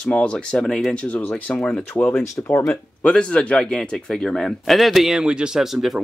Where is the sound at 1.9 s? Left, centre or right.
Left.